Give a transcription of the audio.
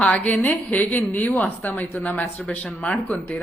ಹಾಗೇನೆ ಹೇಗೆ ನೀವು ಹಸ್ತಮೈಥುನ ಮ್ಯಾಸ್ಟರ್ಬೇಷನ್ ಮಾಡ್ಕೊಂತೀರಾ.